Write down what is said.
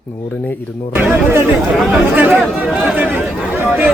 100-ന് 200.